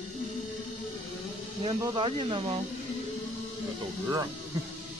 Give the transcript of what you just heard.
年多大斤了吗？都是。